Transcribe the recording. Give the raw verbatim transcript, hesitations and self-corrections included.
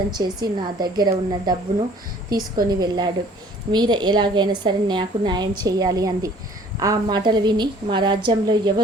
చేసి నా దగ్గర ఉన్న డబ్బును తీసుకొని వెళ్ళాడు. మీరు ఎలాగైనా సరే నాకు న్యాయం చేయాలి అంది. ఆ మాటలు విని మా రాజ్యంలో ఎవరు.